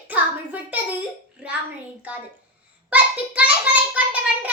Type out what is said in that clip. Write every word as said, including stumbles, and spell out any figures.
காமல் விட்டது ராவணனின் காதில். பத்து கலைகளை கொண்டவன்.